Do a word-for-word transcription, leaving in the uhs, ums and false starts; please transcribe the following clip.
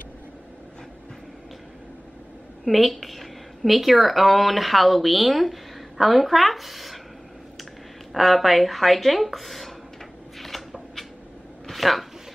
Make, make your own Halloween, Halloween crafts uh, by Hijinks. Oh.